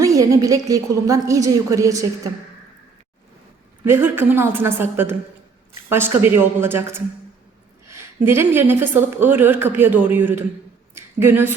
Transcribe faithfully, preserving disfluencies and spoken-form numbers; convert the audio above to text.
Yerine bilekliği kolumdan iyice yukarıya çektim. Ve hırkamın altına sakladım. Başka bir yol bulacaktım. Derin bir nefes alıp ağır ağır kapıya doğru yürüdüm. Gönülsüz.